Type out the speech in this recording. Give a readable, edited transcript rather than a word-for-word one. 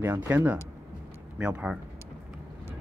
2天的苗盘。